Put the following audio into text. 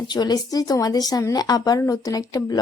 চলে এসেছি তোমাদের সামনে আবার নতুন একটা ব্লগ।